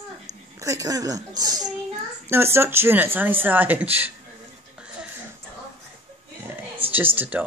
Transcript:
Quick, go and have a look. No, it's not tuna, it's honey sage. Yeah, it's just a dog.